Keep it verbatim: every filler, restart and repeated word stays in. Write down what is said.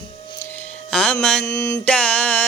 Amanta.